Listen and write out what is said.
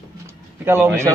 Ini kalau misalnya